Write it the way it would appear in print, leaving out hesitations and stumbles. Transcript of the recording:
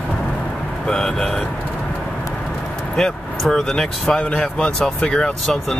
But yeah, for the next 5.5 months, I'll figure out something.